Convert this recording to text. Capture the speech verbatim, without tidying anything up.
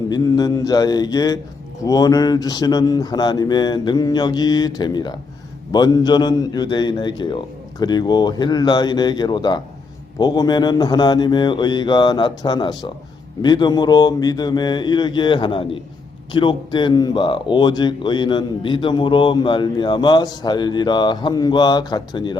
믿는 자에게 구원을 주시는 하나님의 능력이 됨이라. 먼저는 유대인에게요 그리고 헬라인에게로다. 복음에는 하나님의 의가 나타나서 믿음으로 믿음에 이르게 하나니 기록된 바 오직 의인은 믿음으로 말미암아 살리라 함과 같으니라.